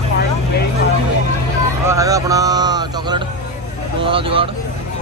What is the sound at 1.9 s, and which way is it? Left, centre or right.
Speech, centre.